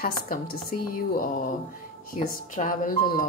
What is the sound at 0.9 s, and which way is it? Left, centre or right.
Speech, left.